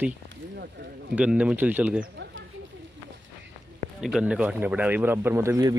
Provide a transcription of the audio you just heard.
गन्ने में चल चल गए। ये गन्ने काटने पड़े भाई बराबर, मतलब ये।